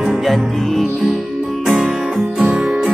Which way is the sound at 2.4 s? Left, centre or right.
Right.